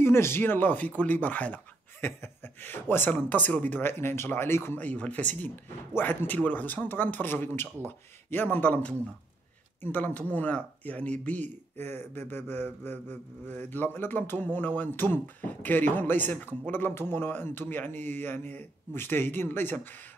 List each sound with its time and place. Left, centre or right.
0.0 s speech: left
4.7 s speech: left